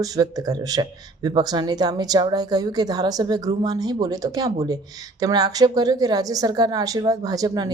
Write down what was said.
વ્યક્ત કર્યો છે. વિપક્ષના નેતા અમિત ચાવડાએ કહ્યું કે ધારાસભ્ય ગૃહમાં નહીં બોલે તો ક્યાં બોલે? તેમણે આક્ષેપ કર્યો કે રાજ્ય સરકારના આશીર્વાદ ભાજપના.